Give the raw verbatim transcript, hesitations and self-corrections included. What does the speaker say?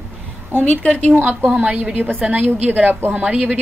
उम्मीद करती हूँ आपको हमारी ये वीडियो पसंद आई होगी। अगर आपको हमारी ये वीडियो।